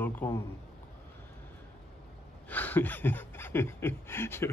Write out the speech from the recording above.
Con...